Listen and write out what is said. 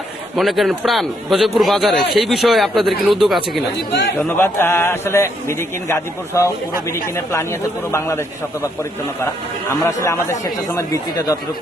মনে করেন প্রাণ বিজয়পুর বাজারে, সেই বিষয়ে আপনাদের কোনো উদ্যোগ আছে কিনা? ধন্যবাদ। আসলে বিডিক্লিন গাজীপুর সহ পুরো বিডিকিনের প্ল্যানই আছে পুরো বাংলাদেশ শতভাগ পরিচ্ছন্ন করা। আমরা আসলে আমাদের স্বেচ্ছাশ্রমের ভিত্তিতে যতটুকু